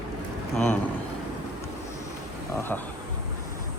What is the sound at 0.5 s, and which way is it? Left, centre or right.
Speech, centre.